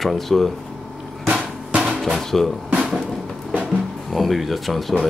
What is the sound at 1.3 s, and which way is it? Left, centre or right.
Drum, right.